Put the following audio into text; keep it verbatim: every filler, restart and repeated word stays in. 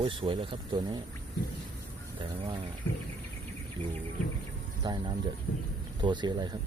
สวยเลยครับตัวนี้ แต่ว่า อยู่ ใต้น้ำจะ ตัวสีอะไรครับ